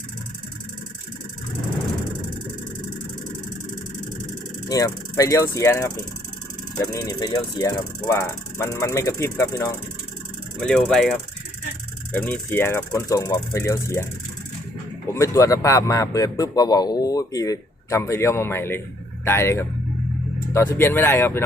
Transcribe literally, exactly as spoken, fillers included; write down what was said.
นี่ครับไฟเลี้ยวเสียนะครับนี่ แบบนี้นี่ไฟเลี้ยวเสียครับเพราะว่ามันมันไม่กระพริบครับพี่น้อง มันเร็วไปครับ แบบนี้เสียครับขนส่งบอกไฟเลี้ยวเสีย ผมไปตรวจสภาพมาเปิดปุ๊บก็บอกโอ้ยพี่ไปทำไฟเลี้ยวมาใหม่เลยตายเลยครับ ต่อทะเบียนไม่ได้ครับพี่น้อง